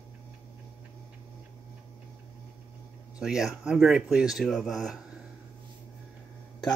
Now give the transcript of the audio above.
So yeah, I'm very pleased to have got